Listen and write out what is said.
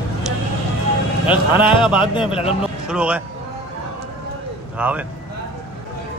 खाना आएगा बाद में, फिलहाल हम लोग शुरू हो गए। हाँ।